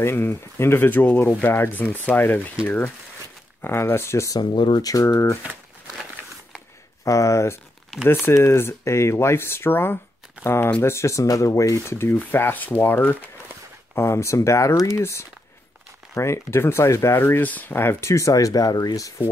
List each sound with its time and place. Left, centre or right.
0.0 s speech: left
2.6 s speech: left
4.3 s speech: left
4.8 s speech: left
7.1 s speech: left
13.9 s speech: left